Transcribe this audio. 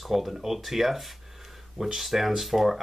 Called an OTF, which stands for